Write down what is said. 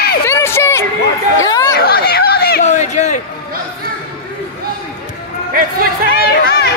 Finish it! Yeah. Go, AJ. And switch hands.